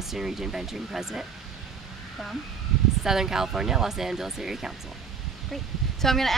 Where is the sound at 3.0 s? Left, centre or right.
Centre.